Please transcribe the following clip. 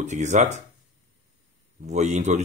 Utilizat. Voi introduce.